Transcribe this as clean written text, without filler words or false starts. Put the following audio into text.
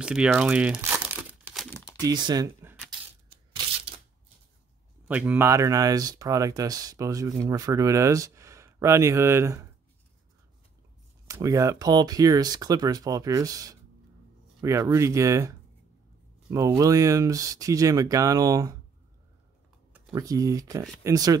To be our only decent, like, modernized product, I suppose you can refer to it as. Rodney Hood. We got Paul Pierce, Clippers Paul Pierce. We got Rudy Gay, Mo Williams, TJ McConnell, Ricky, insert.